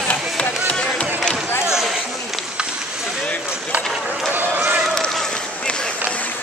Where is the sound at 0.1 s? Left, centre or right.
Left.